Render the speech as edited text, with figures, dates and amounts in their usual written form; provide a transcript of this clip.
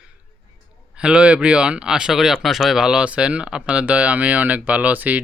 Hello everyone, আশা করি আপনারা সবাই ভালো আছেন। আপনাদের দয়ায় আমি অনেক ভালো আছি।